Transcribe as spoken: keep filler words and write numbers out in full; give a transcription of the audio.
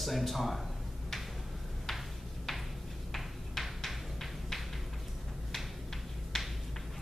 Same time.